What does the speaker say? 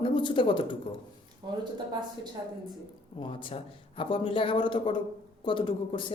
আপনার উচ্চতা কতটুকু? আমার উচ্চতা 5 ফিট 7 ইঞ্চি। ও আচ্ছা আপু, আপনি লেখাপড়া তো কতটুকু করছেন?